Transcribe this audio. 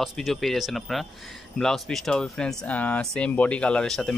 Blouse পিসও পেয়ে যাচ্ছেন আপনারা। ব্লাউজ পিসটা হবে friends same body কালারের সাথে।